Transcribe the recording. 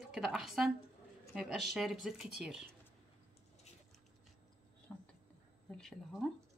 كده أحسن، ما يبقاش شارب زيت كتير. نحط الفلفل اهو.